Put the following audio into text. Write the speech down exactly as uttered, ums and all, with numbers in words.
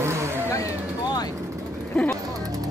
That is fine.